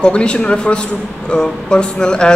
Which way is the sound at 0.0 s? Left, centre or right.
Centre.